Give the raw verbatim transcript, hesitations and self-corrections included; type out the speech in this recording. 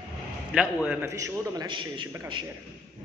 لا، ومفيش أوضة ملهاش شباك على الشارع.